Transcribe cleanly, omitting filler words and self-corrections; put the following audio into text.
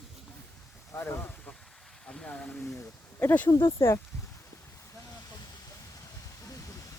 এটা সুন্দর চেয়ার।